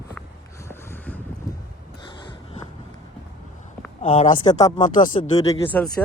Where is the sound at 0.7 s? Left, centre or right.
Centre.